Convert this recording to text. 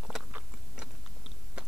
(no speech)